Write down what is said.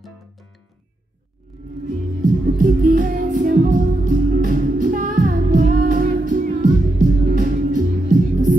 O que que é esse amor d'água?